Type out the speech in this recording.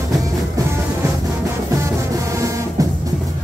(no speech)